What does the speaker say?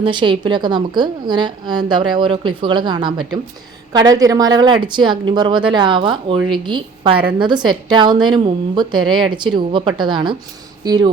ഷേപ്പിലൊക്കെ നമുക്ക് ഇങ്ങനെ എന്താ പറയുക ഓരോ ക്ലിഫുകൾ കാണാൻ പറ്റും. കടൽ തിരമാലകൾ അടിച്ച് അഗ്നിപർവ്വത ലാവ ഒഴുകി പരന്നത് സെറ്റാവുന്നതിന് മുമ്പ് തിരയടിച്ച് രൂപപ്പെട്ടതാണ് ഈ.